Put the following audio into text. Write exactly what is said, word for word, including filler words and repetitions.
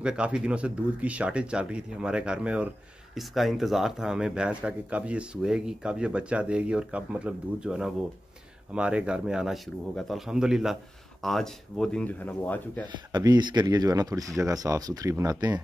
क्योंकि काफ़ी दिनों से दूध की शॉर्टेज चल रही थी हमारे घर में और इसका इंतज़ार था हमें भैंस का कि कब ये सुएगी, कब ये बच्चा देगी और कब मतलब दूध जो है ना वो हमारे घर में आना शुरू होगा। तो अल्हम्दुलिल्लाह आज वो दिन जो है ना वो आ चुका है। अभी इसके लिए जो है ना थोड़ी सी जगह साफ़ सुथरी बनाते हैं।